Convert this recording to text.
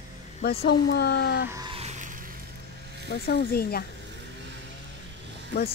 Bờ sông gì nhỉ? Bờ.